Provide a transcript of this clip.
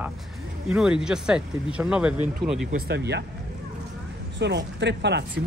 I numeri 17, 19 e 21 di questa via sono tre palazzi.